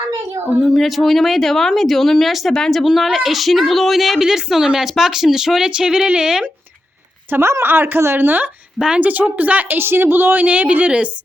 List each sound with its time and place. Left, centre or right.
0.6 s speech: centre
2.8 s a woman's voice: centre
5.6 s a sound: centre
7.3 s speech: right
9.0 s a woman's voice: right
9.7 s speech: right
10.4 s a woman's voice: right